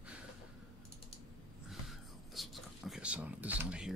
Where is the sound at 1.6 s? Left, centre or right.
Centre.